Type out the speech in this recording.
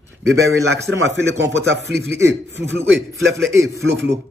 Mebɛ relax na ma feel comfortable flifli fluflu flɛflɛ floflo.